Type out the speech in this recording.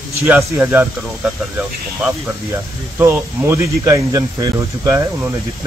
86,000 करोड़ का कर्जा उसको माफ कर दिया। तो मोदी जी का इंजन फेल हो चुका है। उन्होंने जितने